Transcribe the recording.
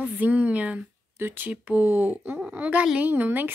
Do tipo um galinho, nem que